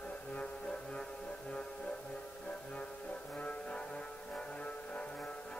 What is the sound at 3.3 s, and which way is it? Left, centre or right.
Music, left.